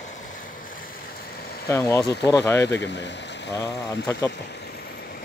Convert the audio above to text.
그냥 와서 돌아가야 되겠네요. 아, 안타깝다.